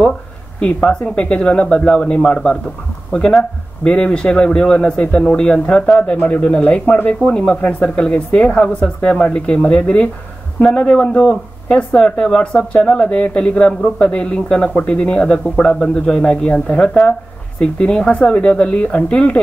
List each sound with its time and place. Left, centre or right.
0.6 s speech: centre